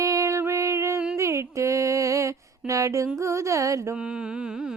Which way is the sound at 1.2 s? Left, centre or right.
Right.